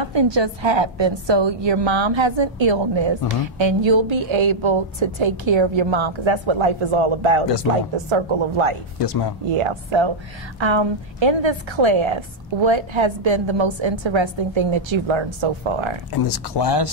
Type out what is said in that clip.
Nothing just happened. So your mom has an illness, and you'll be able to take care of your mom, because that's what life is all about. It's like Yes, ma'am. the circle of life. Yes, ma'am. Yeah. So in this class, what has been the most interesting thing that you've learned so far? In this class,